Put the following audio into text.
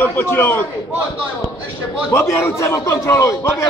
Odpočinout. Obě ruce mu kontroluj, obě.